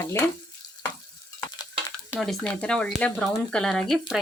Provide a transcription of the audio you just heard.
ಆಗಲಿ. ನೋಡಿ ಸ್ನೇಹಿತರೆ, ಒಳ್ಳೆ ಬ್ರೌನ್ ಕಲರಾಗಿ ಫ್ರೈ.